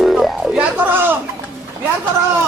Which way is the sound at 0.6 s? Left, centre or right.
Right.